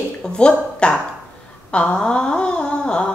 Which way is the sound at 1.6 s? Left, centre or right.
Centre.